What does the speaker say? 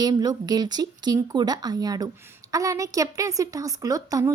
గేమ్లో గెలిచి కింగ్ కూడా అయ్యాడు. అలానే కెప్టెన్సీ టాస్క్లో తను.